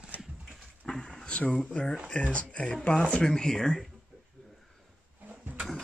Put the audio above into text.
So there is a bathroom here.